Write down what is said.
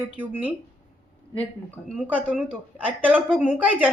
યુટ્યુબની. નથી મુકાતું. મુકાતો નહોતો. આજ તો લગભગ મુકાઈ જાય.